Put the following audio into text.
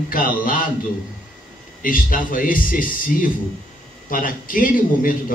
Calado estava excessivo para aquele momento da